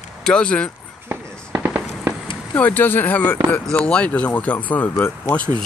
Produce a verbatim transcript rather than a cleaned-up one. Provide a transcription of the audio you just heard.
Doesn't. Penis. No, it doesn't have a, the, the light doesn't work out in front of it, but watch me.